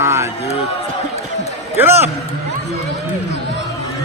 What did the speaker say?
On, dude. Get up!